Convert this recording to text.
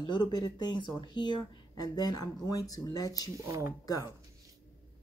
A little bit of things on here, and then I'm going to let you all go.